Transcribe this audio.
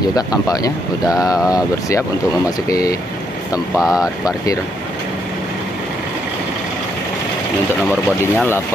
Juga tampaknya udah bersiap untuk memasuki tempat parkir. Ini untuk nomor bodinya